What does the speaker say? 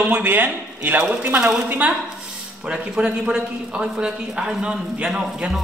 Muy bien. Y la última, la última. Por aquí, por aquí, por aquí. Ay, por aquí. Ay, no, ya no, ya no.